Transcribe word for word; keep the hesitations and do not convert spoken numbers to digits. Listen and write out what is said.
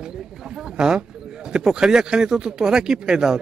हाँ, तो पोखरिया खने तो, तो तोहरा की फायदा होता?